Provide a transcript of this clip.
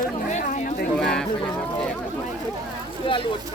เพราะว่า